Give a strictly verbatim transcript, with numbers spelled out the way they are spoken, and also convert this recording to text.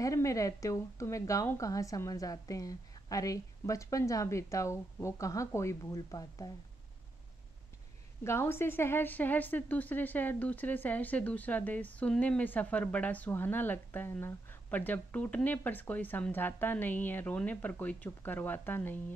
शहर में रहते हो, तुम्हें गांव कहाँ समझ आते हैं। अरे बचपन जहाँ बीता हो वो कहाँ कोई भूल पाता है। गांव से शहर, शहर से दूसरे शहर, दूसरे शहर से दूसरा देश, सुनने में सफ़र बड़ा सुहाना लगता है ना, पर जब टूटने पर कोई समझाता नहीं है, रोने पर कोई चुप करवाता नहीं है।